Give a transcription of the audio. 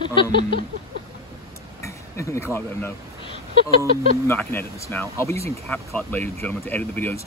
I can't let them know. No, I can edit this now. I'll be using CapCut, ladies and gentlemen, to edit the videos.